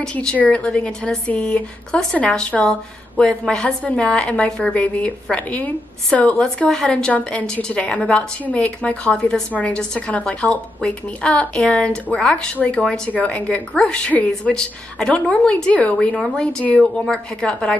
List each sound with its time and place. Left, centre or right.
0.4 s a woman's voice: left
4.7 s a woman's voice: left
6.7 s a woman's voice: centre
12.5 s speech: left
12.8 s a woman's voice: centre
13.1 s a woman's voice: left
14.5 s a woman's voice: centre
16.7 s a woman's voice: centre